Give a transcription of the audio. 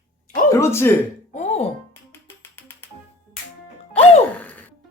그렇지. 오.